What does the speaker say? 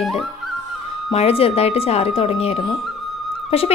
മഴ ചെറുതായിട്ട് ചാറി തുടങ്ങിയായിരുന്നു. പക്ഷെ.